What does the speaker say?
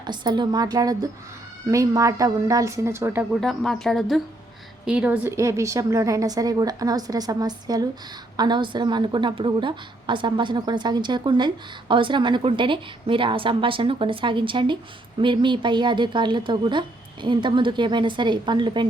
అస్సలు మాట్లాడొద్దు. మీ మాట ఉండాల్సిన చోట కూడా మాట్లాడొద్దు. ఈరోజు ఏ విషయంలోనైనా సరే కూడా అనవసర సమస్యలు అనవసరం అనుకున్నప్పుడు కూడా ఆ సంభాషణ కొనసాగించకుండా అవసరం అనుకుంటేనే మీరు ఆ సంభాషణను కొనసాగించండి. మీరు మీ పై అధికారులతో కూడా ఇంత ముందుకు ఏమైనా సరే పనులు.